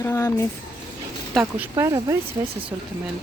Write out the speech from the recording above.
Грамів. Також пера, весь асортимент.